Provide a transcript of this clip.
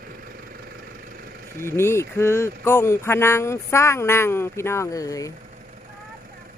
ที่นี่คือกงพนังสร้างนางพี่น้องเอ๋ย